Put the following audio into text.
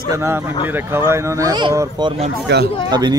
इसका नाम इमली रखा हुआ है इन्होंने और 4 मंथ्स का अभी नहीं।